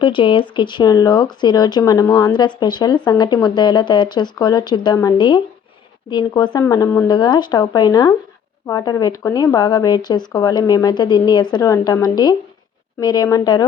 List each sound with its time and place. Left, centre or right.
0.0 s speech: left